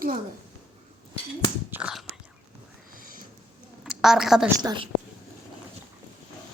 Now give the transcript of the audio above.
Arkadaşlar.